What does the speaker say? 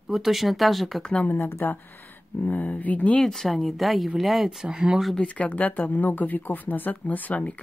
Вот точно так же, как нам иногда виднеются они, да, являются. Может быть, когда-то много веков назад мы с вами